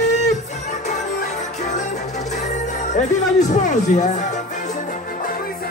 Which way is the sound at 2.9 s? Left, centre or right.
Left.